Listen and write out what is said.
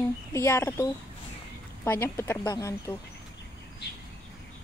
liar tuh banyak beterbangan tuh.